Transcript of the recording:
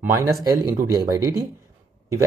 minus L into di by dt. The